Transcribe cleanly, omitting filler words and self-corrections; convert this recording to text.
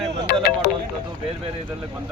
ಗೊಂದಲ ಮಾಡುವಂಥದ್ದು, ಬೇರೆ ಬೇರೆ ಇದರಲ್ಲಿ ಗೊಂದಲ.